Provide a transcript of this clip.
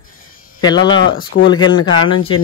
పిల్లలు స్కూల్కి వెళ్ళిన కాడ నుంచి.